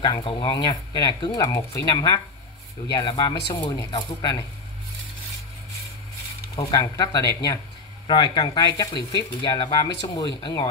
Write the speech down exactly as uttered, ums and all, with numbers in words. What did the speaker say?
Cần còn ngon nha. Cái này cứng là một phẩy năm h, độ dài là ba mét sáu mươi này, đầu rút ra này. Khô cần rất là đẹp nha. Rồi cần tay chất liệu phíp, độ dài là ba mét sáu mươi, ở ngoài.